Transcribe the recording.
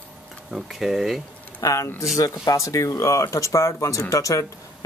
Okay. And this is a capacitive touchpad. Once you touch it,